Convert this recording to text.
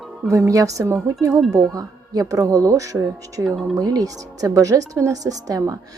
В ім'я всемогутнього Бога я проголошую, що його милість – це божественна система,